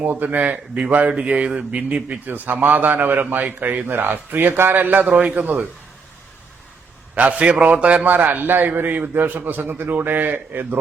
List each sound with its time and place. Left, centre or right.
0.0 s a man's voice: right
0.5 s a man's voice: right
5.0 s speech: right
5.3 s a man's voice: right
7.2 s speech: right
8.0 s a man's voice: right